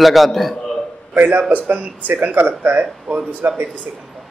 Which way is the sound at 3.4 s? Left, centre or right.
Right.